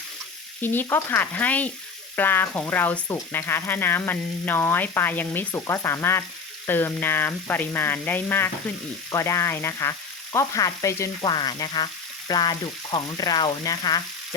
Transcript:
ทีนี้ก็ผัดให้ปลาของเราสุกนะคะ ถ้าน้ำมันน้อยปลายังไม่สุกก็สามารถเติมน้ำปริมาณได้มากขึ้นอีกก็ได้นะคะ ก็ผัดไปจนกว่านะคะ ปลาดุกของเรานะคะจะ